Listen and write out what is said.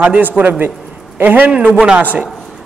ޙަދީޘް ކުރެއްވި، އެހެން ނުބުނާށޭ.